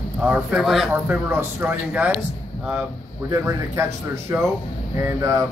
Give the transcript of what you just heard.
Our favorite Australian guys. We're getting ready to catch their show, and